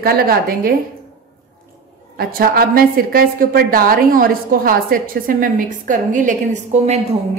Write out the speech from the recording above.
लगा देंगे। अच्छा, अब मैं सिरका इसके ऊपर डाल रही हूँ और इसको हाथ से अच्छे से मैं मिक्स करूंगी, लेकिन इसको मैं धोऊंगी।